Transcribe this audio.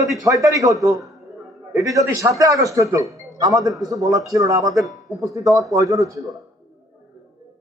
যদি 6 তারিখ হতো, এটি যদি 7 আগস্ট হতো, আমাদের কিছু বলার ছিল না, আমাদের উপস্থিত হওয়ার প্রয়োজনও ছিল না।